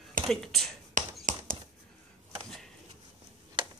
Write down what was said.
Take it.